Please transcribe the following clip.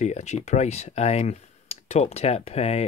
At a cheap price. Top tip,